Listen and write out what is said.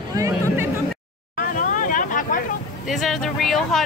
These are the real hot.